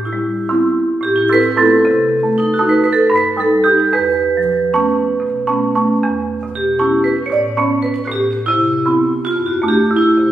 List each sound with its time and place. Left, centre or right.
1.3 s music: centre
2.0 s music: centre
5.5 s marimba: centre